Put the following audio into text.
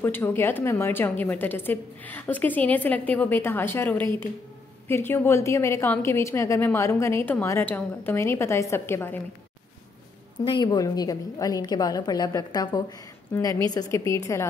कुछ हो गया तो मैं मर जाऊंगी मुर्तसिब। उसके सीने से लगती वो बेतहाशा रो रही थी। फिर क्यों बोलती हो मेरे काम के बीच में? अगर मैं मारूंगा नहीं तो मारा जाऊंगा। तुम्हें नहीं पता इस सब के बारे में। नहीं बोलूँगी कभी। अलीन के बालों पर लब रखता वो नरमी से उसके पीठ से।